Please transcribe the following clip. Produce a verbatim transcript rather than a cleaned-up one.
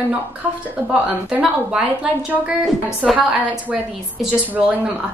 They're not cuffed at the bottom. They're not a wide leg jogger. So how I like to wear these is just rolling them up.